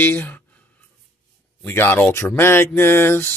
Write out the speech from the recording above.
We got Ultra Magnus.